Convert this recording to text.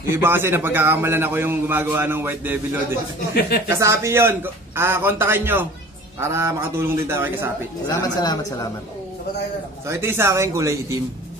Yung iba kasi napagkakamalan ako yung gumagawa ng White Devil Load eh. Kasapi yun. Kontakin nyo para makatulong din tayo kay Kasapi. Salamat, salamat, salamat. So ito yung sa akin, kulay itim.